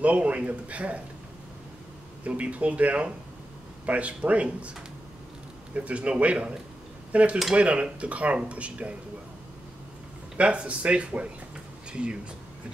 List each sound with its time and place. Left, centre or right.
0.0 s speech: right
2.2 s speech: right
5.8 s speech: right
10.3 s speech: right